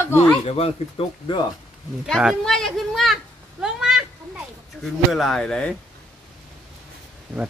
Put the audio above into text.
นี่ระวังขึ้นตกเด้อ นี่ อย่าขึ้นเมือ อย่าขึ้นเมือ ลงมา ขึ้นเมือหลายเลย มา